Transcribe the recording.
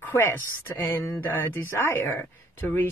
Quest and desire to reach.